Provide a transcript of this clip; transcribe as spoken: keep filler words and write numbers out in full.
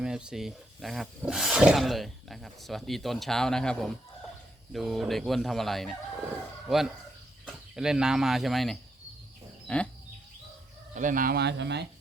FC นะครับอ่าทุกท่านเลยนะครับ สวัสดีตอนเช้านะครับผม ดูเด็กอ้วนทำอะไรเนี่ย อ้วน ไปเล่นน้ำมาใช่ไหมเนี่ย ฮะ ไปเล่นน้ำมาใช่ไหม